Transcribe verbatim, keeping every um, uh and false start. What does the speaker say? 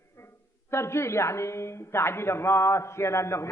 ترجيل يعني تعديل الراس، شيل.